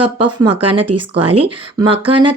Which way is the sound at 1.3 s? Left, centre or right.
Centre.